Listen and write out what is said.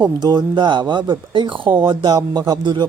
ผมโดนด่าว่าแบบไอ้คอดำอะครับดูครับ